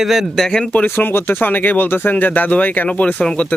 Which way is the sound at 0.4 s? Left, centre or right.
Centre.